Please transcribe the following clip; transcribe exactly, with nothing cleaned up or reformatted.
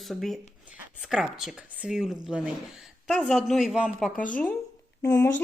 Собі скрабчик свій улюблений. Та заодно і вам покажу. Ну, можливо,